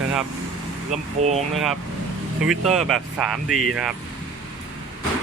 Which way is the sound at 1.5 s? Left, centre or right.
Centre.